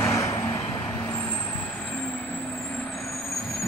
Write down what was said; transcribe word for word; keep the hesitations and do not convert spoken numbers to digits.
(no speech)